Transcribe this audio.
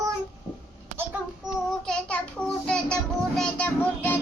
এটা ভূত, এটা ভূত, এটা ভূত, এটা ভূত।